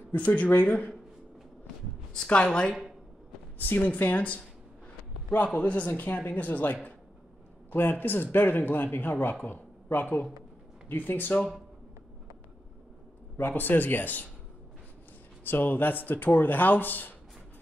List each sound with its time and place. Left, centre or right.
0.1 s a man's voice: left
2.2 s a woman's voice: centre
3.5 s a man's voice: left
5.5 s a man's voice: left
13.4 s a man's voice: left
15.4 s a man's voice: left